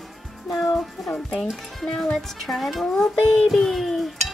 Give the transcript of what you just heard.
No, I don't think. Now let's try the little baby.